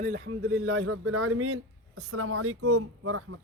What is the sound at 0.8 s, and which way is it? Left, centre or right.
Speech, right.